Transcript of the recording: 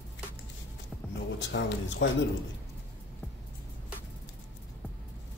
You know what time it is, quite literally.